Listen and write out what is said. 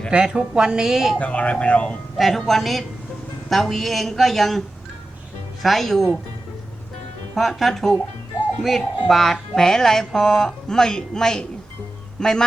แต่ทุกวันนี้ จะเอาอะไรไปลอง แต่ทุกวันนี้ ตาวีเองก็ยัง ใช้อยู่ เพราะถ้าถูกมีดบาดแผลอะไรพอไม่